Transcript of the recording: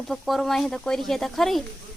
કોરવા હે તો કરી છે તો ખરી.